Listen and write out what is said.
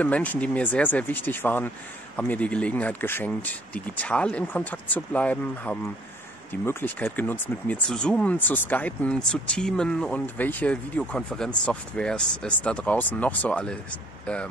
Menschen, die mir sehr, sehr wichtig waren, haben mir die Gelegenheit geschenkt, digital in Kontakt zu bleiben, haben die Möglichkeit genutzt, mit mir zu zoomen, zu skypen, zu teamen und welche Videokonferenzsoftwares es da draußen noch so alles